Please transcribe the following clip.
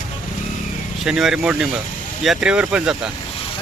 शनिवारी मोडनिंब. यात्रेवर पण जाता?